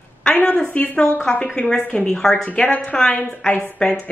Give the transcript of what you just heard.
I know the seasonal coffee creamers can be hard to get at times. I spent a